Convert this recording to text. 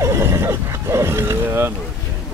Yeah, I know it.